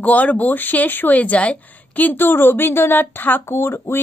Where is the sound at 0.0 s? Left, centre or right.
Left.